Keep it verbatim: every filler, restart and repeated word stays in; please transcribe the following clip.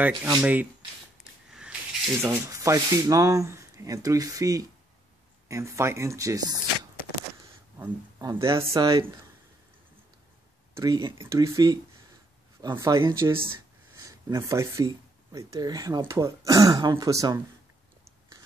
I made is uh, five feet long and three feet and five inches. On on that side, three three feet, uh, five inches, and then five feet right there. And I'll put I'm gonna put some.